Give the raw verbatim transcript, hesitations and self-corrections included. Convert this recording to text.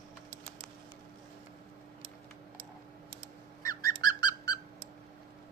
(no speech)